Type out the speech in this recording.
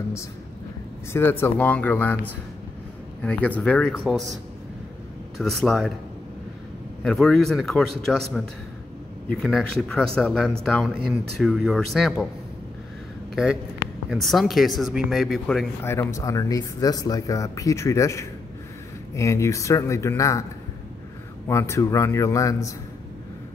You see that's a longer lens and it gets very close to the slide. And if we're using a coarse adjustment, you can actually press that lens down into your sample. Okay? In some cases, we may be putting items underneath this, like a petri dish, and you certainly do not want to run your lens